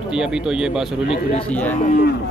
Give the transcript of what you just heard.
अभी तो ये बस रुली खुली सी है।